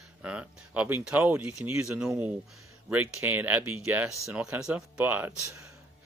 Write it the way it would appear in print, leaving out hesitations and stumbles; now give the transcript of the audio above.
Alright, I've been told you can use a normal red can Abbey gas and all kind of stuff, but